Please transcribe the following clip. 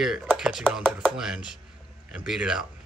Here, catching onto the flange, and beat it out.